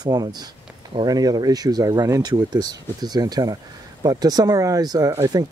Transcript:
Performance or any other issues I run into with this antenna. But to summarize, I think